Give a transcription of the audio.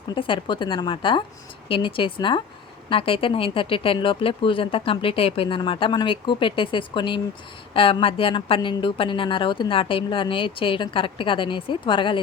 సరిపోతుందనమాట. ఎన్ని చేసినా నాకైతే 9:30 10 లోపలే పూజ అంతా కంప్లీట్ అయిపోయిందనమాట. మనం ఎక్కువ పెట్టేసేసుకొని మధ్యాహ్నం 12, 12:30 అవుతుంది ఆ టైంలో అనేది చేయడం కరెక్ట్ కాదనేసి త్వరగా.